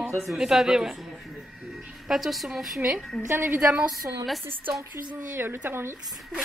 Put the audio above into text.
Ça, c'est des pavés, ouais. Pâte au saumon fumé. Bien évidemment, son assistant cuisinier, le Thermomix.